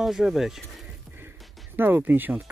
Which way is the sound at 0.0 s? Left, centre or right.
Centre.